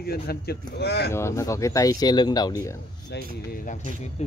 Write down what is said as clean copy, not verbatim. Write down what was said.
Rồi, nó có cái tay che lưng đảo địa. Đây thì làm thêm cái.